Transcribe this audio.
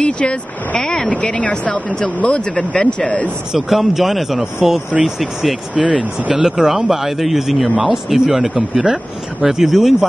Beaches and getting ourselves into loads of adventures. So come join us on a full 360 experience. You can look around by either using your mouse if you're on a computer, or if you're viewing via